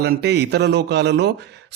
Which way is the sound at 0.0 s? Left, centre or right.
Right.